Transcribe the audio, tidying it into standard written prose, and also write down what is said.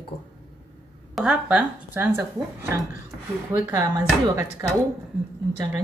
Hapa tutaanza kuweka maziwa katika huu mchanganyiko.